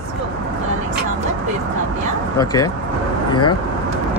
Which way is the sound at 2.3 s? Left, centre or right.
Centre.